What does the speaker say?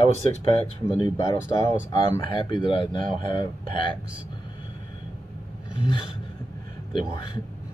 That was 6 packs from the new Battle Styles. I'm happy that I now have packs. They were.